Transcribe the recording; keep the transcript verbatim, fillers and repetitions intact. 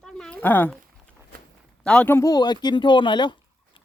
ต้นไม้ อ่า เอาชมพู่เอากินโชว์หน่อยเร็ว